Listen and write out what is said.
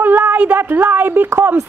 Lie, that lie becomes